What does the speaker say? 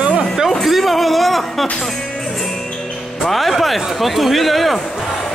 Até o clima rolou lá. Vai, pai. Panturrilha aí, ó.